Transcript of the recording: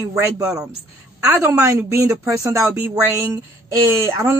Red bottoms. I don't mind being the person that will be wearing a, I don't